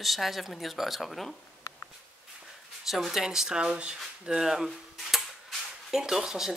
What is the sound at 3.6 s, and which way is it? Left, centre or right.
Speech, right.